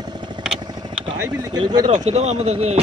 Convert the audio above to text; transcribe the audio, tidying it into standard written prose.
ରଖିଦେବ ଆମେ।